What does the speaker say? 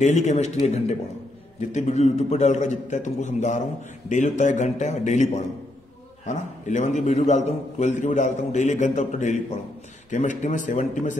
Daily chemistry 1 घंटे पढ़ो। जितने वीडियो यूट्यूब पर डाल रहा है, जितना तुमको समझा रहा हूँ, डेली उतना 1 घंटा डेली पढ़ो, है ना। 11th की वीडियो डालता हूँ, 12th की भी डालता हूँ, डेली 1 घंटा उतना डेली पढ़ो। केमिस्ट्री में 70 में।